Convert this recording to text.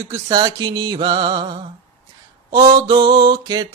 く先にはおどけ。